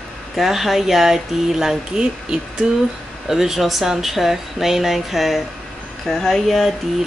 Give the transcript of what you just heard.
Cahaya di Langit itu original soundtrack 99 Cahaya di.